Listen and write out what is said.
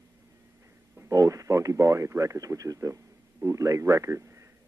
Both Funky Ballhead Records, which is the bootleg record.